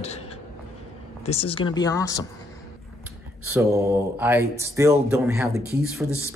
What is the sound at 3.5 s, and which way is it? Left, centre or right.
Speech, centre.